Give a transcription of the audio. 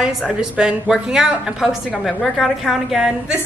I've just been working out and posting on my workout account again. This